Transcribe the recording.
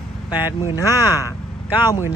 85,000 90,000.